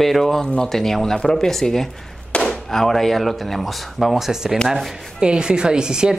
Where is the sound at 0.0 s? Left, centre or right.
Centre.